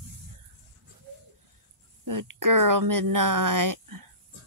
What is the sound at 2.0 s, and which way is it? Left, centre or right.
Speech, right.